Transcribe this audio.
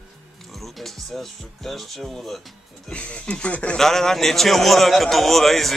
Рут. Сега ще кажеш, че е луда. Да, не че е луда като луда, извинявай.